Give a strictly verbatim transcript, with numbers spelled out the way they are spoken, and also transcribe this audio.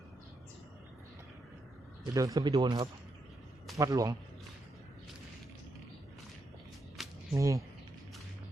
เดี๋ยวเดินขึ้นไปดูนะครับ วัดหลวง มี